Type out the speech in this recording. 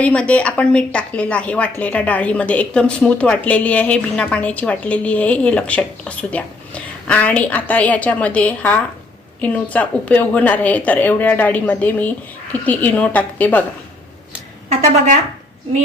डाळीमध्ये आपण मीठ टाकलेलं आहे. वाटलेल्या डाळीमध्ये एकदम स्मूथ वाटलेली आहे, बिना पाण्याची वाटलेली आहे, हे लक्षात असू द्या. आणि आता याच्यामध्ये हा इनोचा उपयोग होणार आहे, तर एवढ्या डाळीमध्ये मी किती इनो टाकते बघा. आता बघा, मी.